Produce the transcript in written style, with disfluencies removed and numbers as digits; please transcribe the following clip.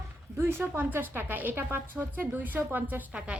250 টাকা। এটা পাচ্ছ হচ্ছে 250 টাকা।